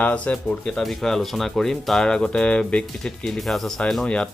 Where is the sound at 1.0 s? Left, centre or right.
Centre.